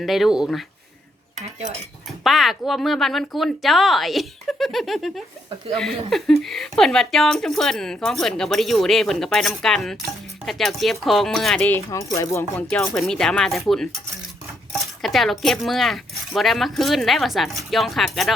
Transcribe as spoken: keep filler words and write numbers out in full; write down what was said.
ได้ลูกนะ หาจ่อย ป้ากลัวเมื่อบ้านวันคุณจ้อย ก็คือเอามือ เพิ่นว่าจองจุมเพิ่นของเพิ่นก็บ่ได้อยู่เด้เพิ่นก็ไปนํกันเข้าเจ้าเก็บของเมื่อเด้ของถวยบวงพวงจองเพิ่นมีแต่เอามาแต่พุ่นเข้าเจ้าเราเก็บเมื่อบ่ได้มาคืนได้ว่าซั่นยองคักกะดอ